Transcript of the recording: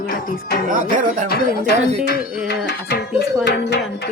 కూడా తీసుకోలేదు. సో ఎందుకంటే అసలు తీసుకోవాలని కూడా.